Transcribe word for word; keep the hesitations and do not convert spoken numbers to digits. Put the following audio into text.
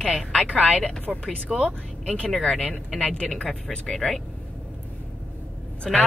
Okay, I cried for preschool and kindergarten, and I didn't cry for first grade, right? So now.